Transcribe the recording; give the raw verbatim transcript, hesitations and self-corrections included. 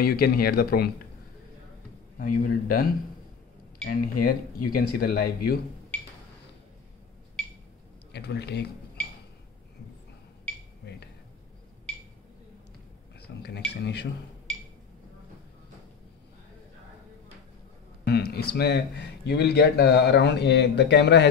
You can hear the prompt. Now you will done, and here you can see the live view. It will take, wait, some connection issue. Hmm, इसमें you will get uh, around uh, the camera has.